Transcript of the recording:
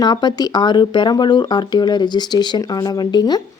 46 Perambalur ஆர்டிஓவில் registration ஆன வண்டிங்க.